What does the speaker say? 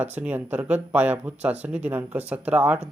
चाचणी अंतर्गत पायाभूत चाचणी दिनांक 17/8.